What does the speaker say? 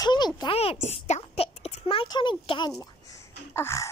Turn again. Stop it. It's my turn again. Ugh.